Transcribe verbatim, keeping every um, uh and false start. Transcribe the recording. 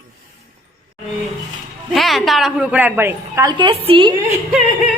হ্যাঁ, তাড়াহুড়ো করে একবারে কালকে এসছি।